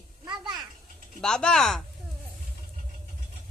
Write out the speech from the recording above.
বাবা। বাবা।